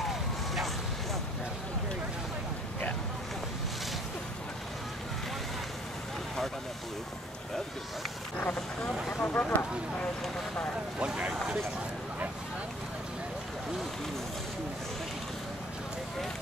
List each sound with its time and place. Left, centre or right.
9.2 s speech: left
11.0 s speech: right